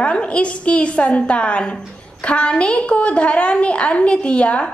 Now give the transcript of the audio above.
हम इसकी संतान। खाने को धरा ने अन्न दिया।